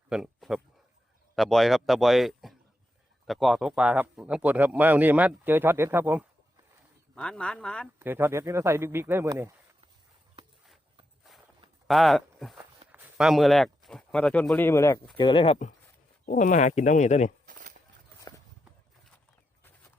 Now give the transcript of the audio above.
เพิ่นครับ ตาบอยครับตาบอย ตะกร้อตกปลาครับน้ำกรดครับมาวันนี้มาเจอช็อตเด็ดครับผม หมานหมานหมาน เจอช็อตเด็ดนี่เราใส่บิ๊กๆเลยมือนี่ พา มามือแรกมาตาชนบุรีมือแรกเจอเลยครับ โอ้มันมาหากินตั้งนี้ตัวนี้